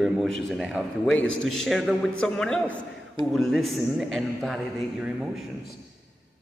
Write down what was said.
Emotions in a healthy way is to share them with someone else who will listen and validate your emotions.